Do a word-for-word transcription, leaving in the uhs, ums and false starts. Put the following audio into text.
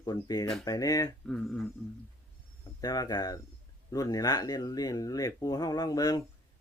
ปนเปกันไปแน่ อืมอืมอืม ครับแต่ว่าก็ รุ่นนี่ละเรียนเรียนเลขปูเฮาลองเบิ่ง